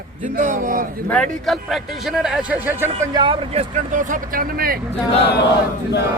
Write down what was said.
زندہ باد۔ Medical practitioner association Punjab registered 295 زندہ باد۔